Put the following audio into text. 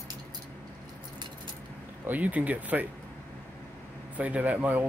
Oh, you can get faded at my old.